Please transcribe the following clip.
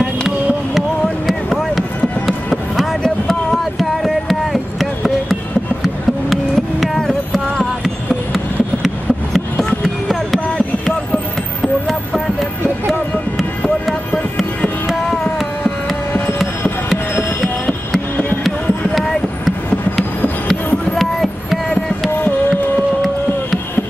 মনে হয় হাট বাজার লাইতাছে মিয়ার বাড়িতে, মিয়ার বাড়ি দর্জন গোলাপান, এক ডজন গোলাপান। You like anymore.